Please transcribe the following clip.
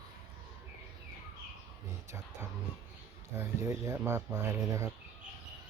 มีจัดทำได้เยอะแยะมากมายเลยนะครับ